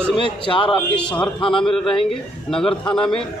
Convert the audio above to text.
इसमें 4 आपके शहर थाना में रहेंगे, नगर थाना में।